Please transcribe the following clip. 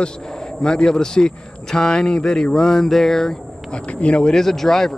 You might be able to see a tiny bitty run there. You know, it is a driver.